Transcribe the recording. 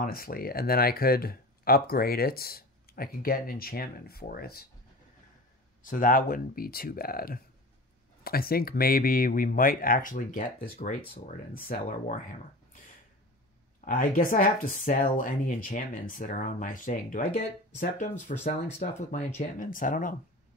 Honestly. And then I could upgrade it. I could get an enchantment for it. So that wouldn't be too bad. I think maybe we might actually get this greatsword and sell our warhammer. I guess I have to sell any enchantments that are on my thing. Do I get septims for selling stuff with my enchantments? I don't know.